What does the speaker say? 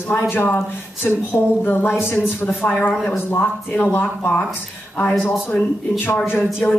My job to hold the license for the firearm that was locked in a lockbox. I was also in charge of dealing